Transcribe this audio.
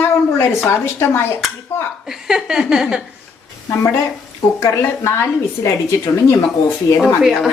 കൊണ്ടുള്ള ഒരു സ്വാദിഷ്ടമായ വിഭവം. നമ്മുടെ കുക്കറിൽ 4 വിസിലടിച്ചിട്ടുണ്ട്. ഇനി നമുക്ക് ഓഫ് ചെയ്ത് മതിയാവും.